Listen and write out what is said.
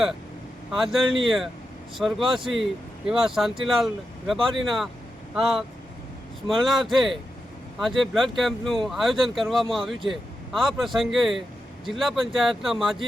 આદરણીય સ્વર્ગવાસી એવા શાંતિલાલ રબારીના આ સ્મરણાર્થે આજે બ્લડ કેમ્પનું આયોજન કરવામાં આવ્યું છે. આ પ્રસંગે જિલ્લા પંચાયતના માજી